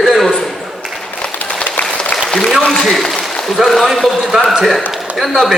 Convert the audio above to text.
회장이 오셨습니다. 김용식 부산노인복지단체 연합회.